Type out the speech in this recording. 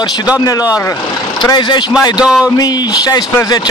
Și domnilor, 30 mai 2016.